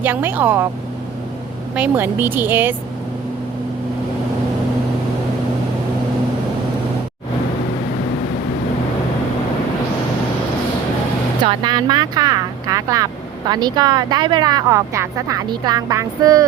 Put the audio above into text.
ยังไม่ออก ไม่เหมือน BTS จอดนานมากค่ะ ขากลับ ตอนนี้ก็ได้เวลาออกจากสถานีกลางบางซื่อ